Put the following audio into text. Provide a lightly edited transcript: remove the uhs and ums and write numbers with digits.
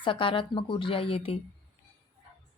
सकारात्मक ऊर्जा येते.